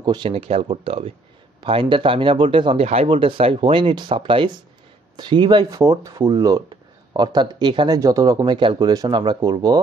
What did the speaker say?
কোশ্চেনে খেয়াল করতে হবে। Find the terminal voltage on the high voltage side when it supplies 3/4 full load. অর্থাৎ এখানে যত রকমের ক্যালকুলেশন আমরা করব।